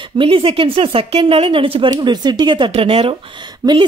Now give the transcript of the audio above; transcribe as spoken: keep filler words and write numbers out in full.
Milli செகண்ட்ஸில் செகண்ட்னாலே நினச்சி பாருங்க, இப்படி ஒரு சிட்டிகை தட்டுற நேரம். மில்லி.